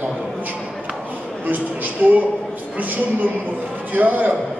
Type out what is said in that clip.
То есть, что с включенным PTI.